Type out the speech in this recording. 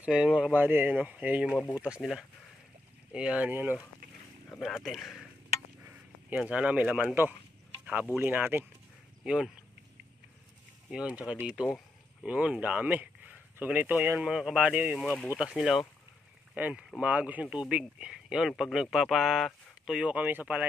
So ayan mga kabady, ayan oh. Ayan yung mga butas nila. Ayan, ayan oh. Habi natin. Yan, sana may laman to. Habulin natin. Yun. Yun, tsaka dito. Yun, dami. So ganito, ayan mga kabady, yung mga butas nila oh. Ayan, umaagos yung tubig. Yun, pag nagpapatuyo kami sa palay.